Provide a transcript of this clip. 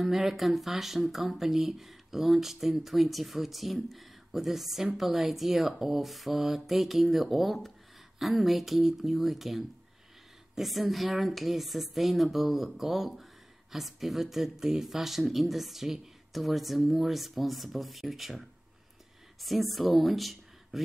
American fashion company launched in 2014 with a simple idea of taking the old and making it new again. This inherently sustainable goal has pivoted the fashion industry towards a more responsible future. Since launch,